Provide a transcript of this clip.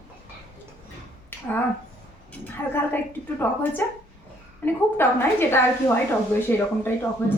হালকা হালকা একটু একটু টক হয়েছে, মানে খুব টক নয়, যেটা আর কি হয় টক দই সেই রকমটাই টক হয়েছে।